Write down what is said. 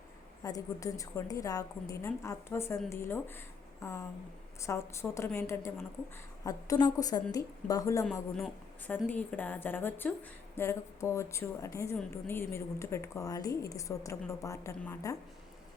అది గుర్తుంచుకోండి. రాకుండినన్ అత్వసంధిలో సూత్రం ఏంటంటే మనకు అత్తునకు సంధి బహుళమగును. సంధి ఇక్కడ జరగచ్చు, జరగకపోవచ్చు అనేది ఉంటుంది. ఇది మీరు గుర్తుపెట్టుకోవాలి. ఇది సూత్రంలో పార్ట్ అన్నమాట.